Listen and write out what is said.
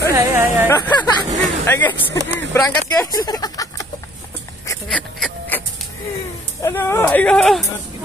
Ayo guys, berangkat guys. Aduh, ayo.